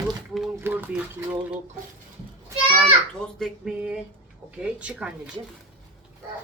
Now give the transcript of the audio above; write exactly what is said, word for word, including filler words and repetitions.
Bulgur bir kiloluk. Şöyle tost ekmeği. Okey, çık anneciğim.